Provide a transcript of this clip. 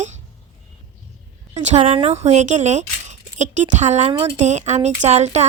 ঝরানো হয়ে গেলে একটি থালার মধ্যে আমি চালটা।